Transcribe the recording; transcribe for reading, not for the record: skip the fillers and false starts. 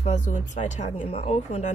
War so in 2 Tagen immer auf und dann.